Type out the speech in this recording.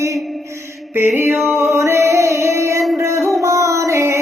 പെരിയോനേ N റഹ്മാനേ.